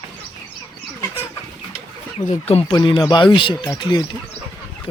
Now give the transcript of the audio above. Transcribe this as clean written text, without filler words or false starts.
म्हणजे कंपनीनं 2200 टाकली होती. तर.